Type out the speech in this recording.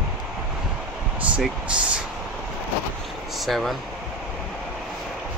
6, 7.